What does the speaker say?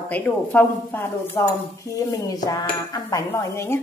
Cái độ phồng và độ giòn khi mình ra ăn bánh mọi người nhé.